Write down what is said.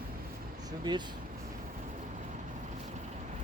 Şu bir.